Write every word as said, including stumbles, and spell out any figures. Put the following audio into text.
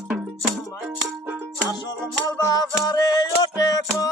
আসল মাল বাজারে ওঠে।